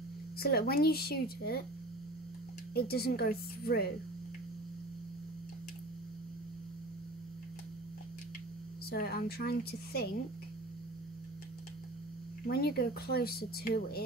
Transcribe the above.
So look, when you shoot it, it doesn't go through. So I'm trying to think, when you go closer to it,